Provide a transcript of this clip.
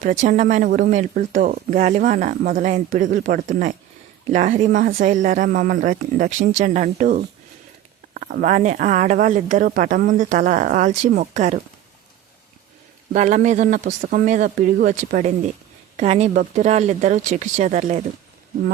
ప్రచండమైన ఉరుమెలుపులతో గాలివాన మొదలైన పిడుగులు పడుతున్నాయి. లాహిరి మహాశయులారా, మమ్మల్ని రక్షించండి అంటూ ఆ ఆడవాళ్ళిద్దరూ పటం ముందు తల వాల్చి మొక్కారు. బల్ల మీద ఉన్న పుస్తకం మీద పిడుగు వచ్చి పడింది. కానీ భక్తురాళ్ళిద్దరూ చెక్కు చెదరలేదు.